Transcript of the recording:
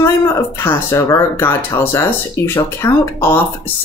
Time of Passover, God tells us, you shall count off